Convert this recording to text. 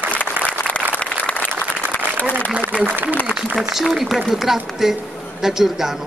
Ora vi leggo alcune citazioni proprio tratte da Giordano.